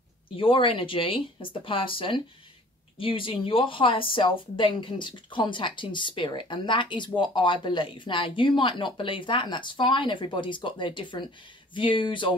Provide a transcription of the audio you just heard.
Your energy as the person using your higher self, then contacting spirit. And that is what I believe. Now, you might not believe that, and that's fine. Everybody's got their different views on.